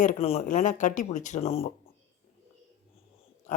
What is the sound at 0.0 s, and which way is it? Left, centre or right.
Speech, left.